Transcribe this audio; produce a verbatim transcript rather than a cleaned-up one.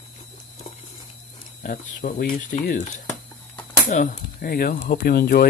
That's what we used to use. So, there you go. Hope you enjoyed.